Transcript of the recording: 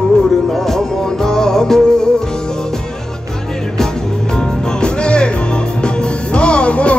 নম নম নম।